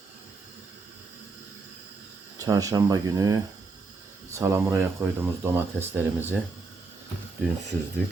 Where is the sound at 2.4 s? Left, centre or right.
Centre.